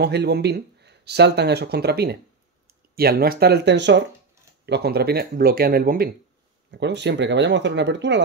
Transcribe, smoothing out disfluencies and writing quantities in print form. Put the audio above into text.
El bombín, saltan a esos contrapines. Y al no estar el tensor, los contrapines bloquean el bombín. ¿De acuerdo? Siempre que vayamos a hacer una apertura, la